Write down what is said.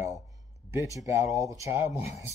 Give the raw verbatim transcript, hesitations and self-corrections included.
Bitch about all the child molesters.